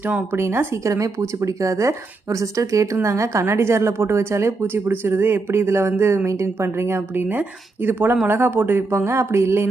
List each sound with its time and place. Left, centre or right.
0.3 s speech: right